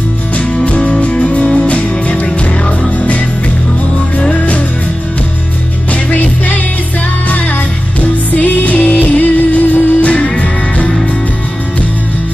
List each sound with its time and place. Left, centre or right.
0.7 s music: left
4.3 s music: left
6.1 s music: left
8.0 s music: left
10.1 s music: left